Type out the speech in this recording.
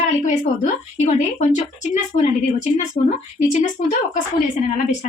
ఎక్కువ వేసుకోవద్దు. ఇగోండి కొంచెం చిన్న స్పూన్ అండి, ఇది చిన్న స్పూను. ఈ చిన్న స్పూన్తో ఒక్క స్పూన్ వేసాను అల్లం పేస్ట్.